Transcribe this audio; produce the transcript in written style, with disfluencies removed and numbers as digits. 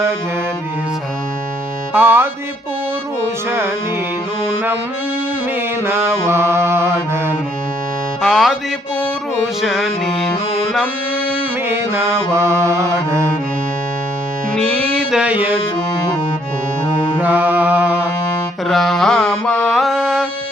గరి స. ఆది పురుష నిను నమ్మిన వాడను, ఆది పురుష నిను నమ్మిన వాడను, నీ దయ చూపురా రామా.